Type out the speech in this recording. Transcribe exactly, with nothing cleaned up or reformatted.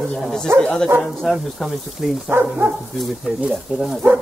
And this is the other grandson who's coming to clean something to do with him. Mira, ¿qué están haciendo?